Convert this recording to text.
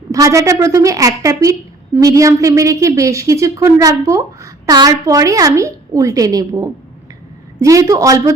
ভাজাটা প্রথমে একটা পিঠ মিডিয়াম ফ্লেমে রেখে বেশ কিছুক্ষণ রাখবো, তারপরে আমি উল্টে নেব। যেহেতু অল্প